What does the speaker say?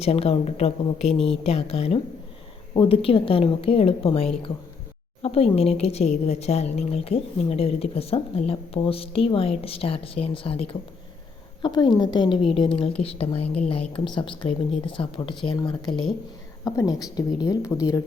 Kitchen counter ടോപ്പുമൊക്കെ നീറ്റാക്കാനും ഒതുക്കി വെക്കാനുമൊക്കെ എളുപ്പമായിരിക്കും. അപ്പോൾ ഇങ്ങനെയൊക്കെ ചെയ്തു വെച്ചാൽ നിങ്ങൾക്ക് നിങ്ങളുടെ ഒരു ദിവസം നല്ല പോസിറ്റീവായിട്ട് സ്റ്റാർട്ട് ചെയ്യാൻ സാധിക്കും. അപ്പോൾ ഇന്നത്തെ എന്റെ വീഡിയോ നിങ്ങൾക്ക് ഇഷ്ടമായെങ്കിൽ ലൈക്കും സബ്സ്ക്രൈബും ചെയ്ത് സപ്പോർട്ട് ചെയ്യാൻ മറക്കല്ലേ. അപ്പോൾ നെക്സ്റ്റ് വീഡിയോയിൽ പുതിയൊരു